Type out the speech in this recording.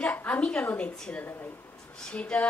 আমি কেন দেখছি দাদা ভাই, সেটা।